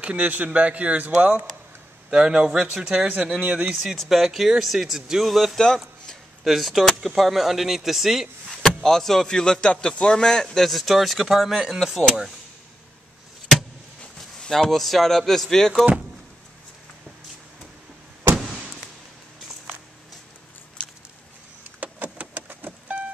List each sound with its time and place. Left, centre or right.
0.0 s speech: right
2.0 s speech: centre
4.0 s speech: centre
8.6 s speech: centre
10.6 s speech: centre
14.5 s speech: centre
21.8 s power windows: right